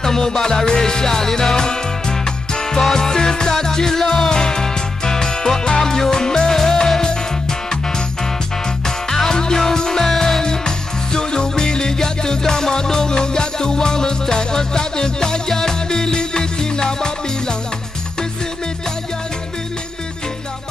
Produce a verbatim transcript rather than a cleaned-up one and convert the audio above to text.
No more botheration, you know. For Sister Chilo, but I'm your man. I'm your man. So you really got to come on, you got to understand. Cause I just believe it in a Babylon. Me see me, I just believe it in a